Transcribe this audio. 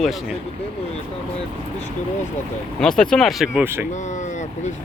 Колишній. За людиною, яка має психічні розлади. У нас стаціонарщик бивший. Вона колись.